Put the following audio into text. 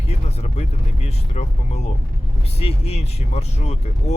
Необхідно зробити не більш трьох помилок. Всі інші маршрути.